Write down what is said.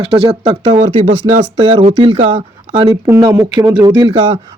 महाराष्ट्राच्या तख्तावरती बसण्यास तयार होतील का आणि पुन्हा मुख्यमंत्री होतील का?